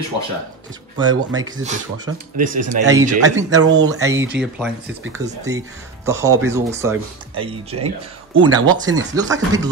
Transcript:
Dishwasher. What make is a dishwasher? This is an AEG. I think they're all AEG appliances because the hob is also AEG. Yeah. Oh, now what's in this? It looks like a big